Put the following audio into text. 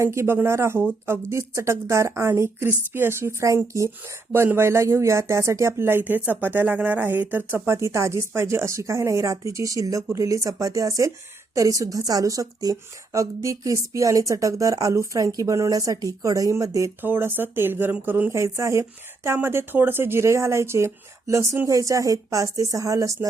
फ्रँकी बघणार आहोत. अगदीच चटकदार आणि क्रिस्पी अशी फ्रँकी बनवायला घेऊया. त्यासाठी आपल्याला इथे चपात्या लागणार आहे. तर चपाती ताजीच पाहिजे अशी काही नाही, रात्रीची शिल्लक उरलेली चपाती असेल तरीसुद्धा चालू शकते. अगदी क्रिस्पी आणि चटकदार आलू फ्रँकी बनवण्यासाठी कढईमध्ये थोडंसं तेल गरम करून घ्यायचं आहे. त्यामध्ये थोडेसे जिरे घालायचे, लसूण घ्यायचे आहेत, 5 ते 6 लसणा.